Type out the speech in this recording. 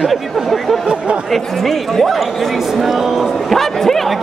It's me. What? God damn.